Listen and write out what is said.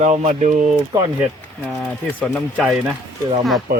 เรามาดูก้อนเห็ดนะที่สวนน้ำใจนะที่เรามาเปิด